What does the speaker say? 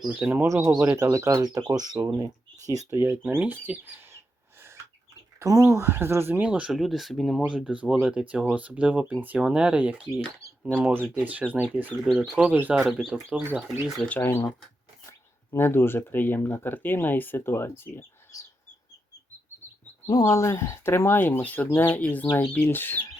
Не можу говорити, але кажуть також, що вони всі стоять на місці. Тому зрозуміло, що люди собі не можуть дозволити цього, особливо пенсіонери, які не можуть десь ще знайти собі додатковий заробіток, то взагалі, звичайно, не дуже приємна картина і ситуація. Ну, але тримаємось. Одне із найбільш